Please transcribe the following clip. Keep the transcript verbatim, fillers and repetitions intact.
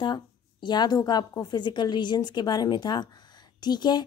था, याद होगा आपको, फिजिकल रीजन्स के बारे में था, ठीक है।